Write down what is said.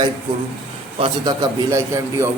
করুন, পাশে থাকা বেল আইকনটি।